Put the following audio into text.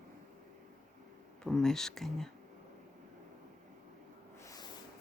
Помешкання.